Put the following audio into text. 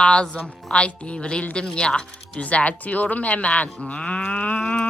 Lazım. Ay devrildim ya. Düzeltiyorum hemen.